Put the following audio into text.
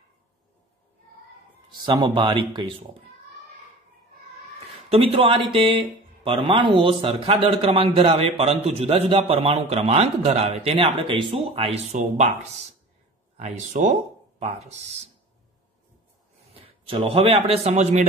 સમભારિક કહીશું આપણે. તો મિત્રો, આ રીતે પરમાણુઓ સરખા દળ ક્રમાંક ધરાવે પરંતુ જુદા જુદા પરમાણુ ક્રમાંક ધરાવે તેને આપણે કહીશું આઇસોબાર્સ. આઇસોબાર્સ. ચલો, હવે આપણે સમજ મેળવીએ.